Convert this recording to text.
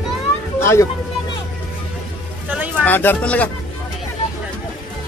आयो। हाँ, डर तो लगा।